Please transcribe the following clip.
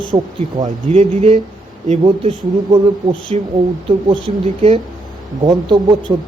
শক্তি ক্ষয়। ধীরে ধীরে এগোতে শুরু করবে পশ্চিম ও উত্তর পশ্চিম দিকে। গন্তব্য।